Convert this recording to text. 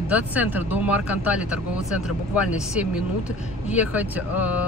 До центра, до Марк Антали торгового центра буквально 7 минут ехать.